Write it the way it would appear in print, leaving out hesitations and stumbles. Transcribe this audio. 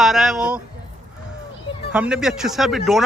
आ रहा है वो। हमने भी अच्छे से अभी डोनट।